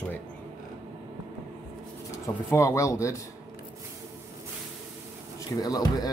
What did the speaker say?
To it. So before I welded, just give it a little bit